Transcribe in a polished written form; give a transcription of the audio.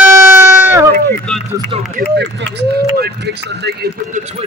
Thank you, London, don't give me fucks. My pixelated with the twin.